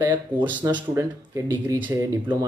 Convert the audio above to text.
કયા કોર્સના સ્ટુડન્ટ કે ડિગ્રી છે, ડિપ્લોમા.